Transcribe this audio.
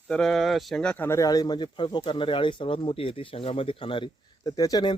तर शेंगा खाणारी आळी म्हणजे फळफळ करणारी आळी सर्वात मोठी येते शेंगामध्ये खाणारी. तर त्याच्या.